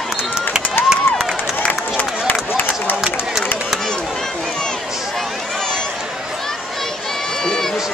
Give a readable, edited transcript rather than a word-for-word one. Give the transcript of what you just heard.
Watson on the carry up the middle for 4 points.